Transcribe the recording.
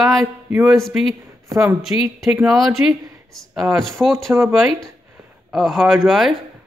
USB from Gtechnology. It's 4 terabyte hard drive.